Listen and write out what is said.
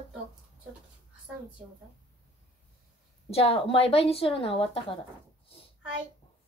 ちょっと、ハサミちょうだい。じゃあ、お前倍にするのは終わったから。はい。